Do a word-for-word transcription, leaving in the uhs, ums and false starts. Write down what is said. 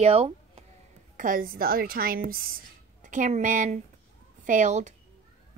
Because the other times the cameraman failed.